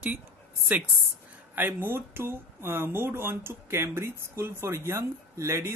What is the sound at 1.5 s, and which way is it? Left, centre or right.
Speech, right.